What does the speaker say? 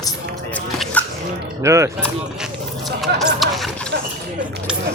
Yes.